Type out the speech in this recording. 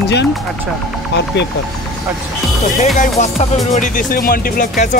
Engine अच्छा और paper. अच्छा, तो hey guys, what's up everybody, this is Monty blog. कैसे हो?